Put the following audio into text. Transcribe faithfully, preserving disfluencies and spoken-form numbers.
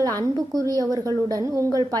அன்புக்குரியவர்களுடன் உங்கள்.